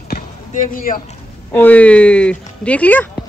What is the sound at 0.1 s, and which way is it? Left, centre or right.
Basketball bounce, left.